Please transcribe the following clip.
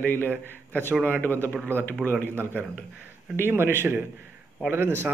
കച്ചവടവുമായിട്ട് ബന്ധപ്പെട്ടുള്ള തട്ടിപ്പുകൾ കാണിക്കുന്ന ആൾക്കാരുണ്ട്. ഈ മനുഷ്യർ വളരെ നിസ്സാര.